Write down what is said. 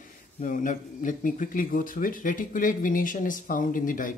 Now let me quickly go through it. Reticulate venation is found in the